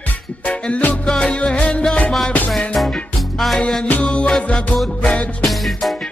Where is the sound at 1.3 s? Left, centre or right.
Left.